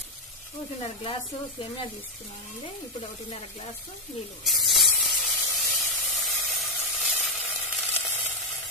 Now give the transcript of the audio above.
1.5 glass సేమియా తీసుకున్నానండి. ఇప్పుడు 1.5 గ్లాసు నీళ్ళు.